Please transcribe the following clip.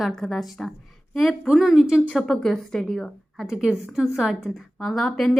Arkadaşlar. Ve bunun için çaba gösteriyor. Hadi gözünüz aydın. Vallahi ben de.